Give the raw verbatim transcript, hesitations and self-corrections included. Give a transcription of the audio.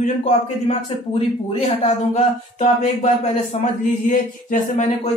को आपके दिमाग से पूरी पूरी हटा दूंगा। तो आप एक बार पहले समझ लीजिए, जैसे मैंने कोई।